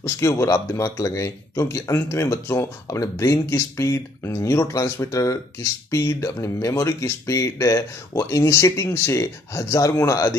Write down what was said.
उसके ऊपर आप दिमाग लगाएं, क्योंकि अंत में बच्चों अपने ब्रेन की स्पीड, न्यूरोट्रांसमीटर की स्पीड, अपनी मेमोरी की स्पीड है वो इनिशिएटिंग से 1000 गुना अधिक।